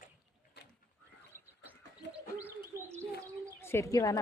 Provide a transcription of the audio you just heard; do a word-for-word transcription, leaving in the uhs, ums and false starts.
ശരിക്കും പറഞ്ഞാൽ.